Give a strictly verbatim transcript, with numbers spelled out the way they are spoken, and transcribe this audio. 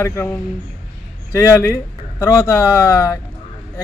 కార్యక్రమం చేయాలి. తర్వాత.